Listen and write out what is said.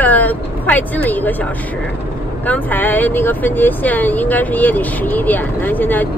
快进了1个小时。刚才那个分界线应该是夜里11点，但现在。